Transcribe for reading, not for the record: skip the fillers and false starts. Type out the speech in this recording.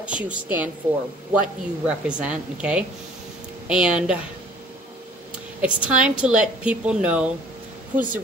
You stand for, what you represent, okay? And it's time to let people know who's the